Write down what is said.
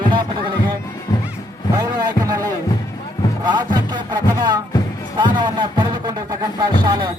ಕ್ರೀಡಾಪಟುಗಳಿಗೆ ಭೈರನಾಯಕನಹಳ್ಳಿ ರಾಜ್ಯಕ್ಕೆ ಪ್ರಥಮ ಸ್ಥಾನವನ್ನು ಪಡೆದುಕೊಂಡಿರ್ತಕ್ಕಂಥ ಶಾಲೆ.